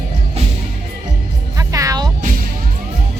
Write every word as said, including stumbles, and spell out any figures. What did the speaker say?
ผักกาว